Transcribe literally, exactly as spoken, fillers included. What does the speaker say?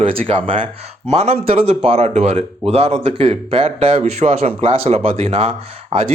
வச்சுக்காம மனம் திறந்து பாராட்டுவார். உதாரணத்துக்கு பேட்டை விஸ்வாசம் கிளாஸில் பார்த்தீங்கன்னா அஜித்.